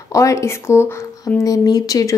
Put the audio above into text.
और इसको हमने नीचे जो